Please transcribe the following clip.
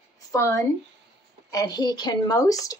fun, and he can most